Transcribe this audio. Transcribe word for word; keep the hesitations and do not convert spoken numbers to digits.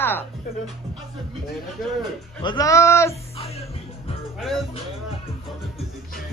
おざーす。